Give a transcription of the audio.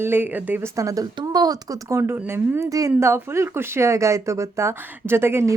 ಅಲ್ಲಿ ದೇವಸ್ಥಾನದಲ್ಲಿ ತುಂಬ ಹೊತ್ತು ಕೂತ್ಕೊಂಡು ನೆಮ್ಮದಿಯಿಂದ ಫುಲ್ ಖುಷಿಯಾಗಾಯಿತು ಗೊತ್ತಾ. ಜೊತೆಗೆ.